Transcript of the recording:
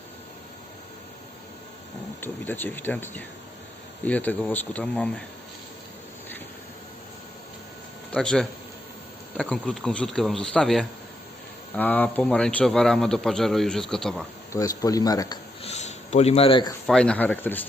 O, tu widać ewidentnie, ile tego wosku tam mamy. Także taką krótką wrzutkę Wam zostawię. A pomarańczowa rama do Pajero już jest gotowa. To jest polimerek. Polimerek, fajna charakterystyka.